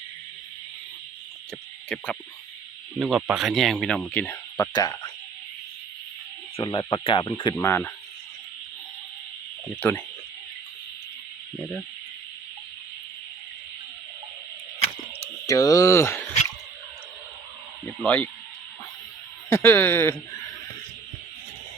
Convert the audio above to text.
เก็บ เก็บครับ นึกว่าปลาขะแยงพี่น้องเมื่อกี้เนี่ย ปลากา ส่วนหลายปลากามันขึ้นมานะ นี่ตัวนี้ เดี๋ยว เจอ เรียบร้อย